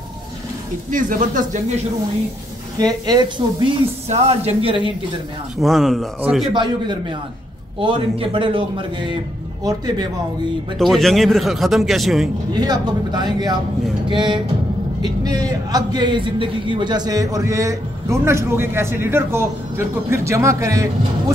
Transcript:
इतनी ज़बरदस्त जंगें शुरू हुई कि 120 साल जंगें रही इनके दरमियान, सुभान अल्लाह। और सबके भाइयों के दरमियान, और इनके बड़े लोग मर गए, औरतें बेवा हो गई। तो वो जंगें फिर ख़त्म कैसे हुई? यही आपको भी बताएंगे आप कि इतने अग गए ये ज़िंदगी की वजह से, और ये ढूंढना शुरू हो गए एक ऐसे लीडर को जो उनको फिर जमा करे।